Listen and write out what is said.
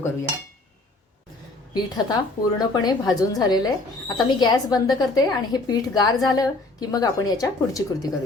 करूया. पीठ आता पूर्णपणे भाजून झालेलं आहे. आता मी गॅस बंद करते आणि हे पीठ गार झालं की मग आपण याच्या पुढची कृती करूया.